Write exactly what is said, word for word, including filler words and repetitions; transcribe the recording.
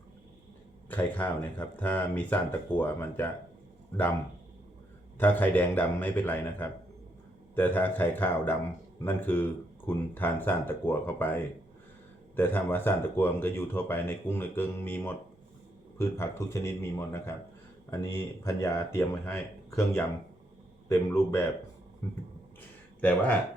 ไข่ข้าวเนี่ยครับ ถ้ามีสารตะกั่วมันจะ ดำ ถ้าไข่แดงดำไม่เป็นไรนะครับ แต่ถ้าไข่ข้าวดำนั่นคือคุณทานสารตะกั่วเข้าไป แต่ถามว่าสารตะกั่วมันก็อยู่ทั่วไปในกุ้งในเกิ้งมีหมด พืชผักทุกชนิดมีหมดนะครับ อันนี้พันยาเตรียมไว้ให้เครื่องยำ เต็มรูปแบบ แต่ว่า